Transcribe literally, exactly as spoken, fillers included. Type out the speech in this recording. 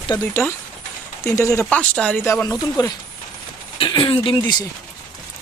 একটা, দুইটা, তিনটা, চারটা, পাঁচটা। আর এটা আবার নতুন করে ডিম দিছে।